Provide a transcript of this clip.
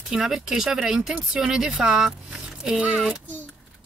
Perché ci avrei intenzione di fare.